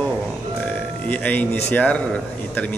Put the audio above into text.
E iniciar y terminar.